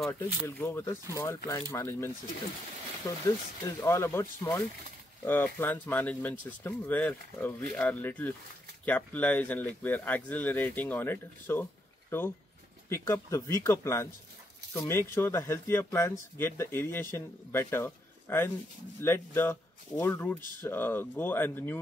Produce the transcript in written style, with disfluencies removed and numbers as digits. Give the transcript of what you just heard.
Thought is we'll go with a small plant management system. So this is all about small plants management system, where we are little capitalized and like we are accelerating on it. So to pick up the weaker plants, to make sure the healthier plants get the aeration better and let the old roots go and the new